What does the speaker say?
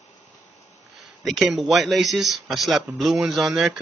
They came with white laces. I slapped the blue ones on there.